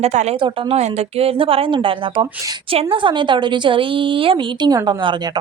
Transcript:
തലയിൽ തൊട്ടെന്നോ എന്തൊക്കെയോ ഇരുന്ന് പറയുന്നുണ്ടായിരുന്നു. അപ്പം ചെന്ന സമയത്ത് അവിടെ ഒരു ചെറിയ മീറ്റിംഗ് ഉണ്ടെന്ന് പറഞ്ഞു കേട്ടോ.